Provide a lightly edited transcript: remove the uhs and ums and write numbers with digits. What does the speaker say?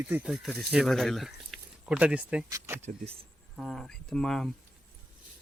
इथं इथं इथं दिसतंय. हे बघा इथं. कुठं दिसतंय? ह्याच्यात दिसतंय. हा, इथं.